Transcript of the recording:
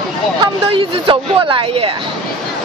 他们都一直走过来耶。